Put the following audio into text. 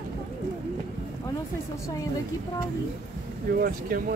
Ou não sei se eles saem daqui para ali. Eu acho que é mais.